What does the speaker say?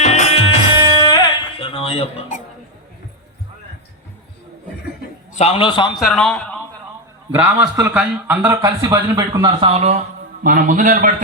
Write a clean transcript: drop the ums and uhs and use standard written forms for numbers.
శరణమయ్యప్ప. స్వాములు స్వామి శరణం. గ్రామస్తులు అందరూ కలిసి భజన పెట్టుకున్నారు స్వాములు. మనం ముందు నిలబడితే.